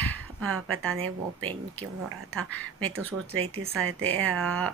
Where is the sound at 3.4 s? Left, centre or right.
Centre.